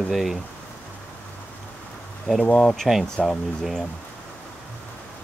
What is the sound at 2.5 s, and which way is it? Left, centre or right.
Speech, centre.